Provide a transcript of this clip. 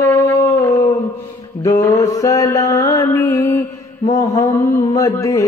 दो सलामी मोहम्मद।